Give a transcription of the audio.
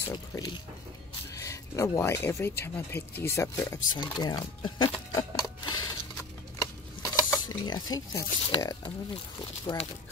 So pretty. I don't know why every time I pick these up, they're upside down. Let's see, I think that's it. I'm going to grab a